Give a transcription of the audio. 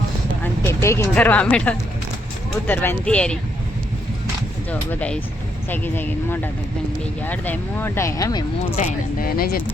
અને તે પેકિંગ કરવા માંડ્યો, ઉતરવાની તૈયારી. જો બધા સાગી સાગી મોઢા તો બે ગયા, અડધા મોઢા, અમે મોઢા ને નજર.